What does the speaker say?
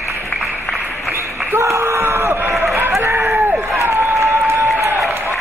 Go! Allez!